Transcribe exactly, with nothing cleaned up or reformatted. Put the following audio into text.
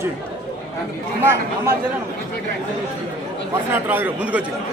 ముందుకు వచ్చి.